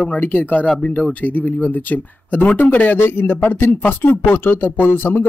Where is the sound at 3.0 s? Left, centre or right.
Left.